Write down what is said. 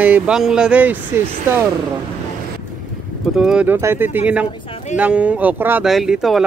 Bangladesh store. Doon tayo titingin ng okra dahil dito wala.